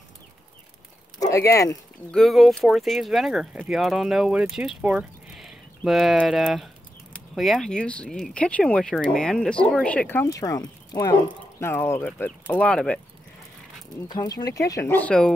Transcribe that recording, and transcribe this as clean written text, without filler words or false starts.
Again, Google Four Thieves vinegar if y'all don't know what it's used for. But, well, yeah, use kitchen witchery, man. This is where shit comes from. Well, not all of it, but a lot of it. It comes from the kitchen. So